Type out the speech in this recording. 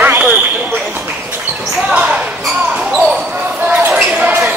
Super entrance.